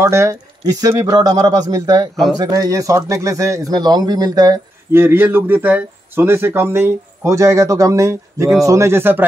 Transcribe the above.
है, इससे भी ब्रॉड हमारे पास मिलता है। कम से कम ये शॉर्ट नेकलेस है, इसमें लॉन्ग भी मिलता है। ये रियल लुक देता है, सोने से कम नहीं, खो जाएगा तो कम नहीं, लेकिन सोने जैसा।